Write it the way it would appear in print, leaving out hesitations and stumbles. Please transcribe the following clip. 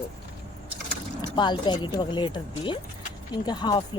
పాల ప్యాకెట్ 1 లీటర్ది, ఇంకా హాఫ్.